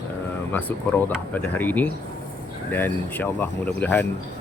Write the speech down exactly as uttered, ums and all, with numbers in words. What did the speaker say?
Uh, masuk ke Raudah pada hari ini dan insya-Allah mudah-mudahan.